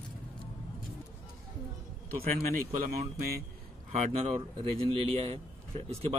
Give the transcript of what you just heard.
तो फ्रेंड, मैंने equal amount में हार्डनर और रेजिन ले लिया है। इसके बाद।